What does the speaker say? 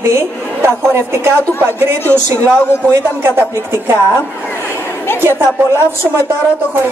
Τα χορευτικά του Παγκρήτιου Συλλόγου που ήταν καταπληκτικά και θα απολαύσουμε τώρα το χορευτικό.